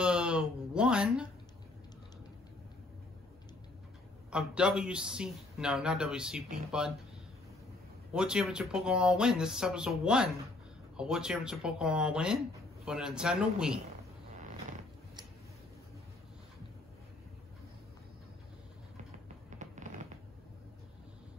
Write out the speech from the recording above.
1 of WC, no, not WCP, but World Championship Pokemon Win. This is episode 1 of World Championship Pokemon Win for the Nintendo Wii.